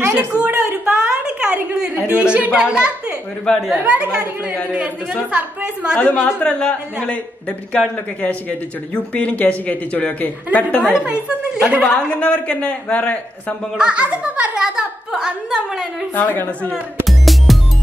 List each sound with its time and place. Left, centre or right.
0.3 s a woman's voice: right
0.8 s a sound: centre
1.8 s speech: centre
5.9 s a man's voice: left
10.8 s speech: centre
12.2 s a man's voice: left
13.7 s speech: centre
16.2 s a man's voice: left
17.0 s music: centre